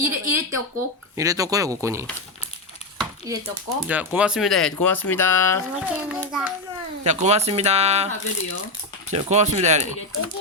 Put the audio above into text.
入れておこう。入れとこうよ、ここに。入れとこう。 자, 고맙습니다. 해. 고맙습니다. 고맙습니다. 자, 고맙습니다. 食べるよ。 자, 고맙습니다. 入れて。